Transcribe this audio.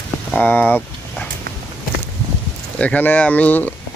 এখানে আমি